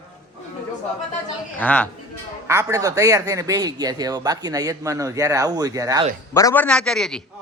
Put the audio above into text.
હા, આપણે તો તૈયાર થઈને બેસી ગયા છીએ. હવે બાકીના યજમાનો જ્યારે આવવું હોય ત્યારે આવે, બરોબર ને આચાર્યજી?